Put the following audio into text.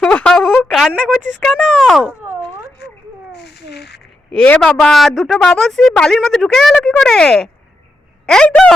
বাবু কান্না করছিস কেন? এ বাবা, দুটো বাবলসি বালির মধ্যে ঢুকে গেল কি করে? এই তো।